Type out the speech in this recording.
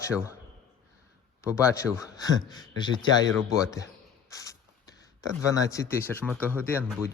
Побачив життя і роботи. Та 12 тисяч мотогодин, будь.